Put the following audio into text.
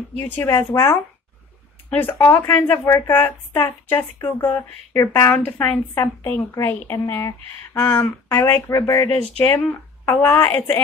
YouTube as well. There's all kinds of workout stuff. Just Google. You're bound to find something great in there. I like Roberta's Gym a lot. It's